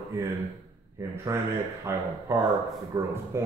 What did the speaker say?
In Hamtramck, Highland Park, the Girls Point.